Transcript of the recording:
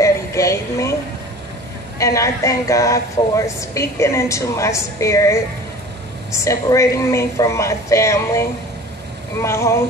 That he gave me. And I thank God for speaking into my spirit, separating me from my family, my home.